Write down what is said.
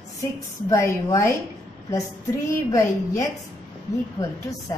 6 by y plus 3 by x equal to 7.